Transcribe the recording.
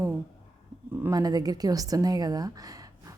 మన దగ్గరికి వస్తున్నాయి కదా.